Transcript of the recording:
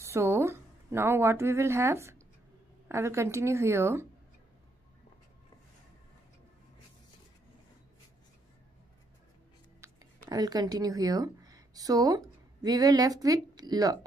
So now what we will have, I will continue here. So we were left with